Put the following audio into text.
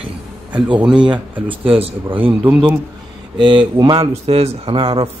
الأغنية الأستاذ إبراهيم دمدم. ومع الأستاذ هنعرف.